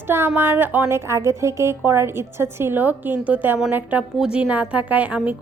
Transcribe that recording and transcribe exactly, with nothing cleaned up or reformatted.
আমার অনেক আগে থেকেই করার ইচ্ছা ছিল, কিন্তু তেমন একটা পুঁজি না থাকায় আমি।